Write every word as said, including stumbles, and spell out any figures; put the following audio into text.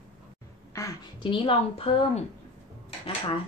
อ่ะทีนี้ลองเพิ่ม นะคะ